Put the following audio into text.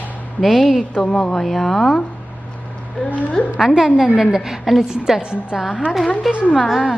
내일 또 먹어요. 안 돼, 안 돼, 안 돼, 안 돼. 안 돼, 진짜, 진짜. 하루에 한 개씩만.